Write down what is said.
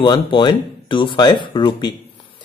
1.25 rupee.